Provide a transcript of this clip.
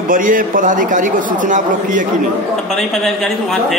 वरीय पदाधिकारी को सूचना आप लोग किए कि नहीं? वरीय पदाधिकारी तो वहाँ थे।